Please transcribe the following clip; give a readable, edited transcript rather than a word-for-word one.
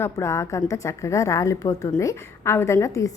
అప్పుడు ఆకంతా చక్కగా రాలిపోతుంది. ఆ విధంగా తీసి.